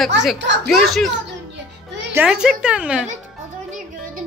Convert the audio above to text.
Görüşürüz. Gerçekten mi? Evet, az önce gördüm.